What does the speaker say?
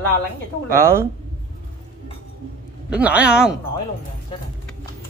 Lo lắng cho chú luôn. Ừ. Đứng nổi không? Nổi luôn rồi, chết rồi.